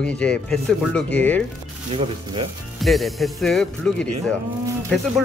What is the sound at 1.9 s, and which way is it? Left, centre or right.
Speech, right.